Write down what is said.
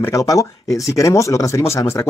Mercado Pago. Si queremos, lo transferimos a nuestra cuenta.